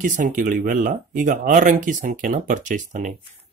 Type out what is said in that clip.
ಸಂಖ್ಯೆಗಳು ಇವೆಲ್ಲ. ಈಗ 6 ಅಂಕಿ ಸಂಖ್ಯೆನ ಪರಿಚಯಿಸ್ತಾನೆ.